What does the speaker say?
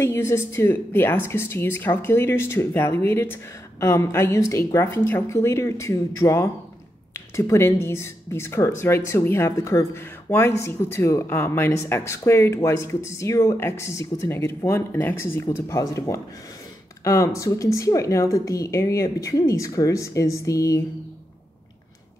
They ask us to use calculators to evaluate it. I used a graphing calculator to put in these curves, right? So we have the curve y is equal to minus x squared, y is equal to 0, x is equal to negative 1, and x is equal to positive 1. So we can see right now that the area between these curves is the